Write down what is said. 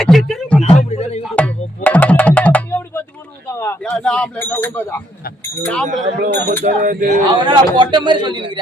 திருமணம் செய்து கொடுத்தார். எப்படி 10 பொண்ணு கொடுத்தாங்க? ஏன் ஆம்பளை என்ன ஒன்பதா? ஆம்பளை அவனால பொட்டை மாதிரி சொல்லி.